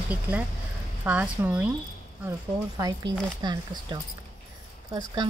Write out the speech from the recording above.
ஆன்டிக்கில் fast moving. ஒரு 4-5 pieces தான் இருக்குது stock. First come.